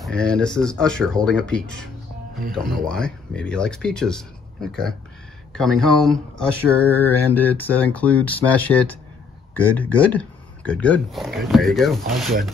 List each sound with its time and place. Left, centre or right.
0.0 s speech: centre